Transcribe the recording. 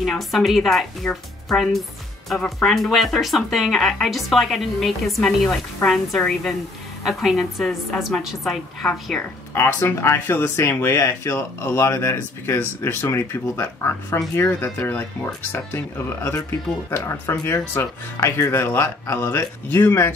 somebody that you're friends of a friend with or something. I just feel like I didn't make as many like friends or even acquaintances as much as I have here. Awesome. I feel the same way. I feel a lot of that is because there's so many people that aren't from here that they're like more accepting of other people that aren't from here. So I hear that a lot. I love it. You mentioned